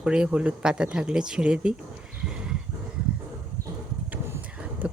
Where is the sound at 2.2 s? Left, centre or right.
Centre.